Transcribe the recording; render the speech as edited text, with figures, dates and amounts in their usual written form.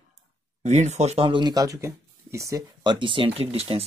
Wind force तो हम लोग निकाल चुके हैं इससे, और इसेंट्रिक डिस्टेंस।